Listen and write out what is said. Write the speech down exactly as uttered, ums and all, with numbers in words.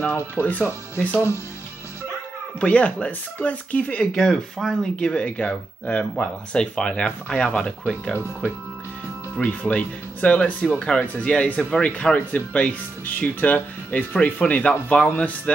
I'll put this up, this on. But yeah, let's let's give it a go. Finally, give it a go. Um, well, I say finally. I've, I have had a quick go, quick, briefly. So let's see what characters. Yeah, it's a very character-based shooter. It's pretty funny that Valnus there.